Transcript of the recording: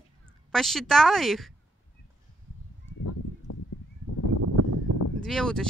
Посчитала их? Две уточки.